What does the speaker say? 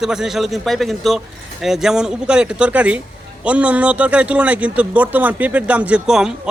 পারছেন আসলে কিন্তু পেঁপে কিন্তু যেমন উপকারী একটা তরকারি, অন্য অন্য তরকারির তুলনায় কিন্তু বর্তমান পেঁপের দাম যে কম।